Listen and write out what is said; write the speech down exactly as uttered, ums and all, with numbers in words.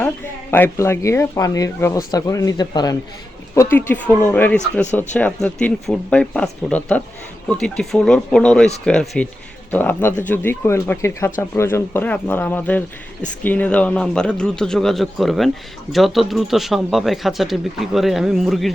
Pipe লাগিয়ে পানির ব্যবস্থা করে নিতে পারেন। প্রতিটি ফ্লোরের স্পেস হচ্ছে আপনার তিন ফুট বাই পাঁচ ফুট, অর্থাৎ প্রতিটি ফ্লোর পনেরো স্কোয়ার ফিট। তো আপনাদের যদি কোয়েল পাখির খাঁচা প্রয়োজন পড়ে, আপনারা আমাদের স্ক্রিনে দেওয়া নাম্বারে দ্রুত যোগাযোগ করবেন। যত দ্রুত সম্ভব এই খাঁচাটি বিক্রি করে আমি মুরগির।